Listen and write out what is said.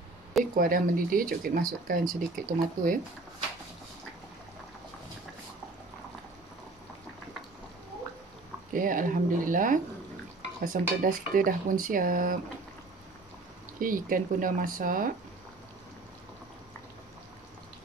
Okay, kuah dah mendidih, Cok Kek masukkan sedikit tomato ya. Okey, alhamdulillah. Asam pedas kita dah pun siap. Okey, ikan pun dah masak.